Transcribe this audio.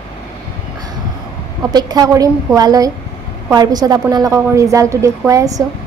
অপেক্ষা কৰিম হোৱালৈ, হোৱাৰ পিছত আপোনালোকক ৰিজাল্টটো দেখুৱাই আছোঁ।